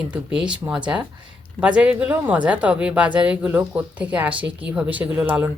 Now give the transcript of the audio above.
কিন্তু বেশ মজা। বাজারেগুলো মজা, তবে বাজারেগুলো কোত্থেকে আসে, কীভাবে সেগুলো লালন